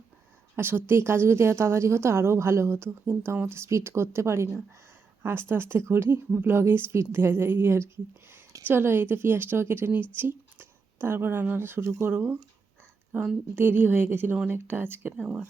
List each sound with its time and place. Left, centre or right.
0.5 s a woman's voice: right
13.6 s a woman's voice: right